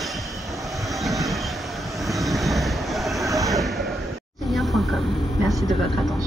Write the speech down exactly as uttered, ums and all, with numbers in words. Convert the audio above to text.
Point com. Merci de votre attention.